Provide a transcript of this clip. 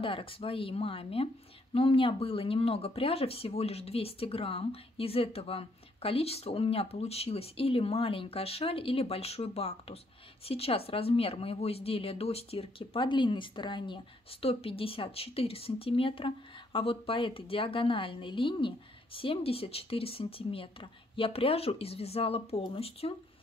Подарок своей маме. Но у меня было немного пряжи, всего лишь 200 грамм. Из этого количества у меня получилась или маленькая шаль, или большой бактус. Сейчас размер моего изделия до стирки по длинной стороне 154 сантиметра, а вот по этой диагональной линии 74 сантиметра. Я пряжу извязала полностью.